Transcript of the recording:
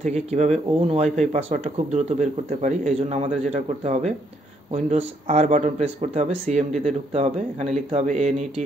থেকে কিভাবে on wifi পাসওয়ার্ডটা খুব দ্রুত বের করতে পারি, এই জন্য আমাদের যেটা করতে হবে, উইন্ডোজ আর বাটন প্রেস করতে হবে, সিএমডিতে ঢুকতে হবে, এখানে লিখতে হবে NET।